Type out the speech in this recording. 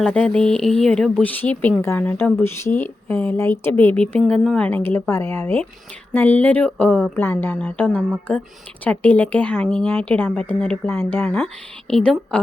ഉള്ളത് ഈ ഒരു ബുഷി പിങ്കാണ് കേട്ടോ. Bushy light baby pink എന്ന് വേണമെങ്കിൽ പറയാവേ. നല്ലൊരു പ്ലാന്റാണ് കേട്ടോ. നമുക്ക് ചട്ടിയിലൊക്കെ ഹാങ്ങിങ് ആയിട്ട് ഇടാൻ പറ്റുന്നൊരു പ്ലാന്റാണ് ഇതും.